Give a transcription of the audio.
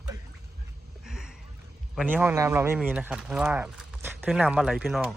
วันนี้ห้องน้ำเราไม่มีนะครับ เพราะว่า ถึงน้ำบ่ไหลพี่น้อง